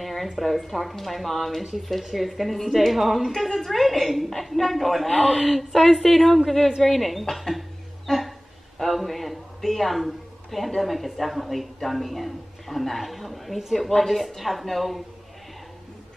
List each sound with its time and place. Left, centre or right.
0.0 s a woman's voice: centre